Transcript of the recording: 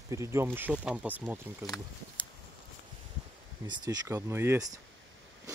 Перейдем еще там посмотрим, как бы. Местечко одно есть.